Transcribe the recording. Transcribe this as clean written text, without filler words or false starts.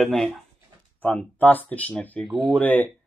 Jedne fantastične figure.